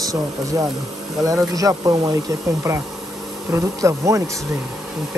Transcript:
Só, rapaziada. Galera do Japão aí quer comprar produto da Vonixx, velho. Tem